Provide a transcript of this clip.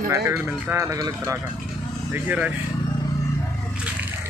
Material मिलता है अलग अलग तरह का। देखिए रश।